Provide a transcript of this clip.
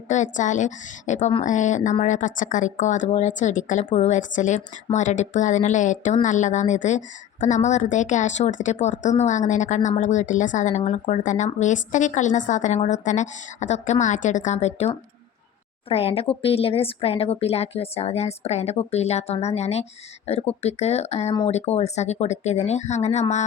ഇട്ട് വെച്ചാൽ ഇപ്പം നമ്മുടെ പച്ചക്കറിക്കോ അതുപോലെ ചെടിക്കെല്ലാം പുഴു വരിച്ചൽ, മുരടിപ്പ് അതിനെല്ലാം ഏറ്റവും നല്ലതാണിത്. അപ്പം നമ്മൾ വെറുതെ ക്യാഷ് കൊടുത്തിട്ട് പുറത്തുനിന്ന് വാങ്ങുന്നതിനേക്കാൾ നമ്മൾ വീട്ടിലെ സാധനങ്ങൾ കൊണ്ട് തന്നെ വേസ്റ്റാക്കി കളയുന്ന സാധനങ്ങൾ കൊണ്ട് തന്നെ അതൊക്കെ മാറ്റിയെടുക്കാൻ പറ്റും. സ്പ്രേന്റെ കുപ്പിയില്ലവർ സ്പ്രേന്റെ കുപ്പിയിലാക്കി വെച്ചാൽ മതി. ഞാൻ സ്പ്രേന്റെ കുപ്പിയില്ലാത്തതുകൊണ്ടാണ് ഞാൻ ഒരു കുപ്പിക്ക് മൂടിക്ക് ഹോൾസാക്കി കൊടുക്കിയതിന്. അങ്ങനെ നമ്മൾ.